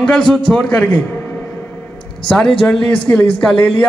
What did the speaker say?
मंगलसूत्र छोड़ करके सारी ज्वेलरी इसका ले लिया।